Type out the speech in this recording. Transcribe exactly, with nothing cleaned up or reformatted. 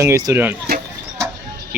వేస్తారు చూడండి.